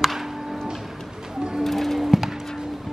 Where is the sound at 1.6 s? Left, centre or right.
Centre.